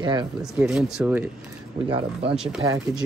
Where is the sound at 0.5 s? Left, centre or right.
Centre.